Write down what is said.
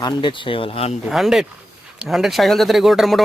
100 Sahiwal, 100। 100 Sahiwal জাতের এই গরুটার মোটামুটি।